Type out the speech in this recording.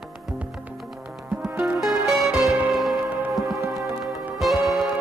(no speech)